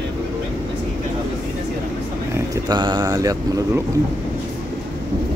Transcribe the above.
Kita lihat menu dulu.